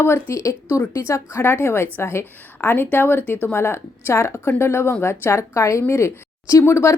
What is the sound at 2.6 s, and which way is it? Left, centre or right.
A woman's voice, left.